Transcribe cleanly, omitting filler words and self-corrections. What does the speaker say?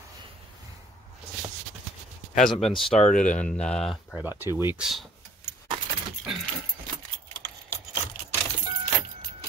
Hasn't been started in probably about 2 weeks.